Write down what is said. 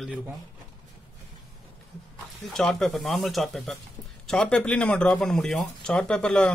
எழுதியிருக்கோம். இது chart paper, normal chart paper. Chart பேப்பர்லேயும் நம்ம ட்ரா பண்ண முடியும். சார்ட் பேப்பரில்.